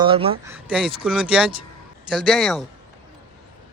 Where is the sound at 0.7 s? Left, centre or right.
Centre.